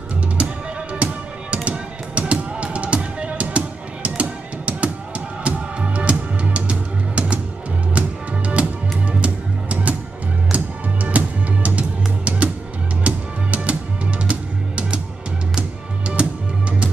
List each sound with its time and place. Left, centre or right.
0.9 s music: right
8.6 s music: right
16.2 s music: right